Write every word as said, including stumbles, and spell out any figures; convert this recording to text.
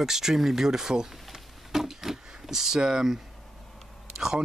Extremely beautiful. It's um, gewoon.